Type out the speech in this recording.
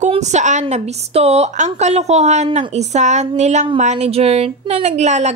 Kung saan nabisto ang kalokohan ng isa nilang manager na naglalagay.